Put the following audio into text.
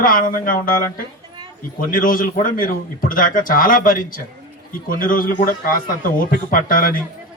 ఆనందంగా ఉండాలంటే ఈ కొన్ని రోజులు కూడా మీరు ఇప్పుడు దాకా చాలా భరించారు. ఈ కొన్ని రోజులు కూడా కాస్తంత ఓపిక పట్టాలని.